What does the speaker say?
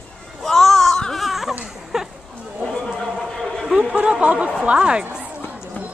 Who put up all the flags?